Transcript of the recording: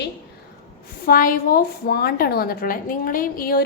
Five of വാണ്ടാണ് വന്നിട്ടുള്ളത്. നിങ്ങളെയും ഈ ഒരു